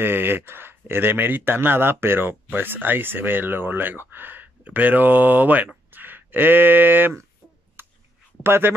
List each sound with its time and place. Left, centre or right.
0.0 s speech: right
7.8 s a sound: right
8.4 s a man's voice: right